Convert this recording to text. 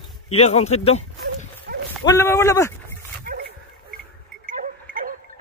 Il est rentré dedans. Oh là-bas, oh là-bas.